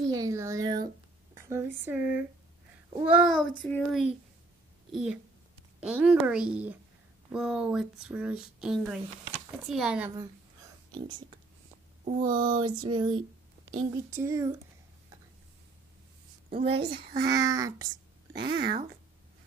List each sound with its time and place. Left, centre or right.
0.1 s female singing: centre
1.3 s speech: centre
11.1 s female singing: centre
12.0 s speech: right
12.4 s female singing: centre
16.6 s a child's voice: right
16.9 s speech: right
17.3 s female singing: centre
18.3 s speech: right